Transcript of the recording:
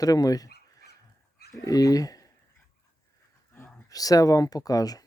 І все вам покажу.